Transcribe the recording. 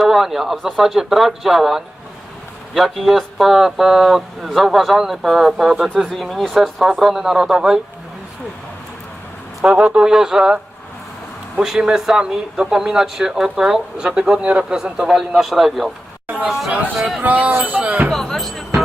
Działania, a w zasadzie brak działań, jaki jest zauważalny po decyzji Ministerstwa Obrony Narodowej, powoduje, że musimy sami dopominać się o to, żeby godnie reprezentowali nasz region. Proszę, proszę.